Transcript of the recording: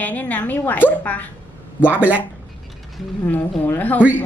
เนี่ยนะไม่ไหวแล้วปะ ว้าไปแล้ว โมโหแล้ว เฮ้ย